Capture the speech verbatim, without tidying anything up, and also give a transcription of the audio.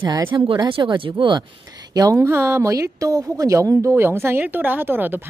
잘 참고를 하셔가지고 영하 뭐 일 도 혹은 영 도, 영상 일 도라 하더라도.